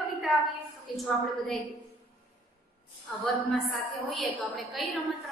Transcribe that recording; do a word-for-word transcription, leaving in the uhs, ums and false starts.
કવિતા આવીએ તો કે જો આપણે બધા વર્ગમાં સાથે હોઈએ તો આપણે કઈ રમત?